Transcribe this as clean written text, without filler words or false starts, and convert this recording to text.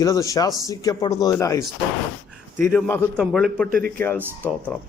ചിലത് ശാസിക്കപ്പെടുന്നതിനായി സ്തോത്രം. തിരുമഹത്വം വെളിപ്പെട്ടിരിക്കാൻ സ്തോത്രം.